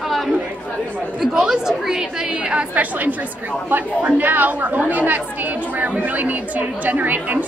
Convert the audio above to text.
The goal is to create the special interest group, but for now we're only in that stage where we really need to generate interest.